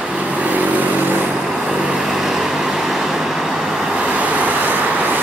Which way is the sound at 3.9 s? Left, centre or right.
Right.